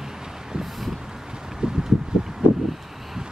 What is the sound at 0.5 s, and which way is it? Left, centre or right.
Vehicle, centre.